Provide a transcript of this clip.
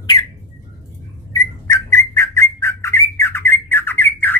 (no speech)